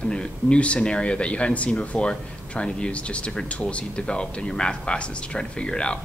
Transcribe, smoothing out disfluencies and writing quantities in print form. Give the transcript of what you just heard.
A new scenario that you hadn't seen before, trying to use just different tools you developed in your math classes to try to figure it out.